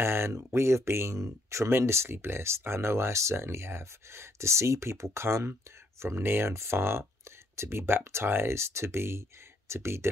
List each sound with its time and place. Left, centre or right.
0.0 s speech: right